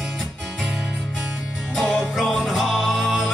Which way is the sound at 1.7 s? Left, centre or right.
Centre.